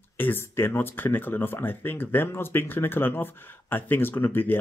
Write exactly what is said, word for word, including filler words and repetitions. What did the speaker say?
is they're not clinical enough. And I think them not being clinical enough, I think is going to be their